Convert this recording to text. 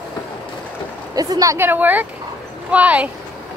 This is not gonna work? Why?